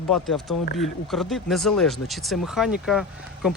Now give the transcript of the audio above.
Придбати автомобіль у кредит, незалежно чи це механіка,